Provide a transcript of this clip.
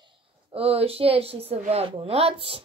share și să vă abonați.